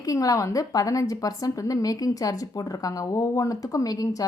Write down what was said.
மேக்கிங்லாம் வந்து 15% வந்து making charge போட்டிருக்காங்க. ஒவ்வொன்றுத்துக்கும் மேக்கிங் சார்ஜ்.